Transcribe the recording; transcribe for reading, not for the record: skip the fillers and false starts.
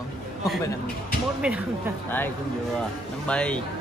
45. 45. Đây, cơm dừa, nấm bay.